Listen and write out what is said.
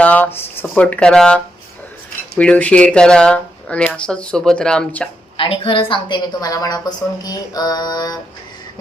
Support करा, video share करा आणि असंच सोबत राहा आमच्या. आणि खरं सांगते मी तुम्हाला मनापासून की.